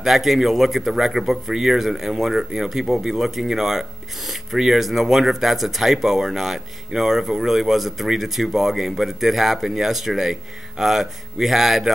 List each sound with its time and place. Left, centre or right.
0.0 s speech: centre